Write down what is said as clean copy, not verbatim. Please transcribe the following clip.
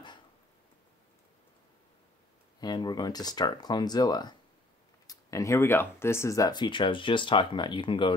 And we're going to start Clonezilla. And here we go. This is that feature I was just talking about. You can go